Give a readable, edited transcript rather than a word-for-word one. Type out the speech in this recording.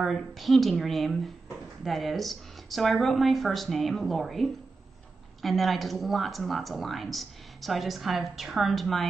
Or painting your name, that is. So I wrote my first name, Lori, and then I did lots and lots of lines. So I just kind of turned my